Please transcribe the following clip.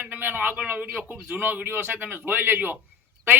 તમે એનો આગળનો વિડીયો, ખૂબ જૂનો વિડીયો છે, તમે જોઈ લેજો. કઈ.